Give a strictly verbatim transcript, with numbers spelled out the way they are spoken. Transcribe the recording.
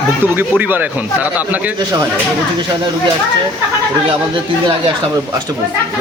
ভুক্তভোগী পরিবার এখন তারা তো আপনাকে চিকিৎসা হয় না, এটা চিকিৎসা হয় না। রুগী আসছে, রুগী আমাদের তিন দিন আগে আসতে, আমরা আসতে বলছি।